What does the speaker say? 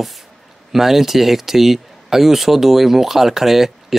Maalintii xigtay ayuu soo duubay muuqaal kale.